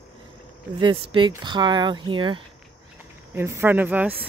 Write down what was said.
This big pile here in front of us.